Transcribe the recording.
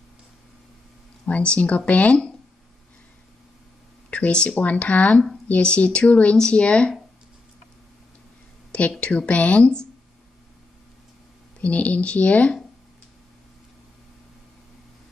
One single band, twist it one time. You see two rings here. Take two bands, pin it in here.